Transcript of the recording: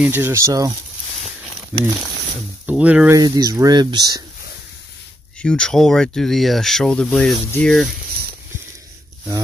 Inches or so. I mean, obliterated these ribs. Huge hole right through the shoulder blade of the deer.